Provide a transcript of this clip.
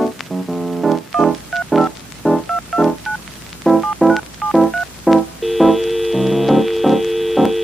(no speech)